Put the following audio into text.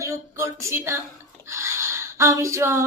সুখ করছি না। আমি সব।